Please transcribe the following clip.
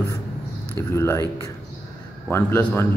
If you like. 1 plus 1.